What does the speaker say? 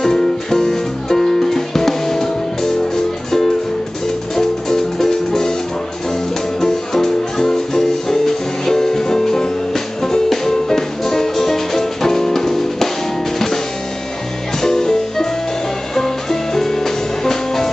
(no speech)